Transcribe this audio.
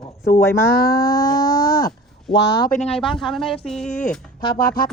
สวยมาก ว้าว เป็นยังไงบ้างคะแม่แม่ FC ภาพวาดภาพ